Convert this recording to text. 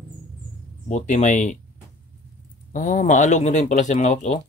Buti may maalog na rin pala siya mga paps, oh.